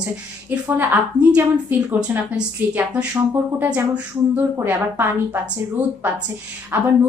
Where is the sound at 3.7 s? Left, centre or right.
Centre.